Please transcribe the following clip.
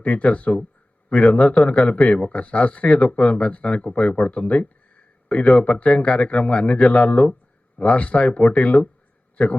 Teachers వీరందరితో కలిపి ఒక శాస్త్రీయ దృక్పథం పెంచడానికి ఉపయోగపడుతుంది. ఇది ఒక ప్రత్యేక కార్యక్రమం. అన్ని జిల్లాల్లో రాష్ట్ర స్థాయి పోటీలు. చెక్కు.